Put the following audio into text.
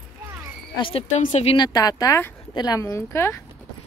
Așteptăm să vină tata de la muncă.